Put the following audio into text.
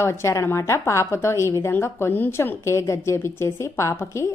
వచ్చారనమాట. పాపతో ఈ విధంగా కొంచెం కేక్ కట్ చేపిచ్చేసి పాపకి.